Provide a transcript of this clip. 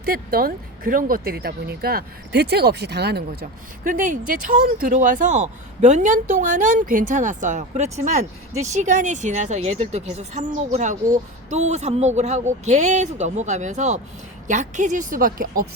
못했던 그런 것들이다 보니까 대책 없이 당하는 거죠. 그런데 이제 처음 들어와서 몇 년 동안은 괜찮았어요. 그렇지만 이제 시간이 지나서 얘들도 계속 삽목을 하고 또 삽목을 하고 계속 넘어가면서 약해질 수밖에